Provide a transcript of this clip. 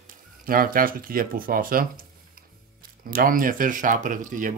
Ia uitați cât e pufoasă. Doamne ferește și apără cât e.